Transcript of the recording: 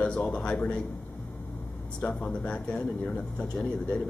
Does all the Hibernate stuff on the back end, and you don't have to touch any of the database.